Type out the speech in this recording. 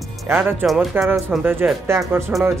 ଏହାର ଚମତ୍କାର ସୌନ୍ଦର୍ଯ୍ୟ ଏତେ ଆକର୍ଷଣ।